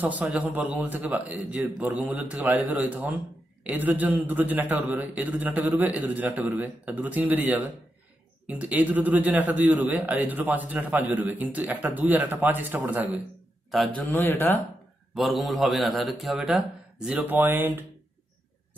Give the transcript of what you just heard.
সবসময় যখন বর্গমূল থেকে যে বর্গমূলের থেকে বাইরে বেরোয় তখন এই দুটোর জন্য একটা করে বেরোয়, এই দুটোর জন্য একটা বেরোবে, এই দুটোর জন্য একটা বেরোবে, তা দুটো তিন বেরিয়ে যাবে। কিন্তু এই দুটো দুটোর জন্য একটা দুই বেরোবে আর এই দুটো পাঁচের জন্য একটা পাঁচ বেরোবে, কিন্তু একটা দুই আর একটা পাঁচ এক্সট্রা পড়ে থাকবে, তার জন্য এটা বর্গমূল হবে না। তাহলে কি হবে, এটা 0.